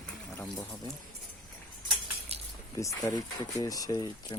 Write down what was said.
আরম্ভ হবে। 20 তারিখ থেকে সেই।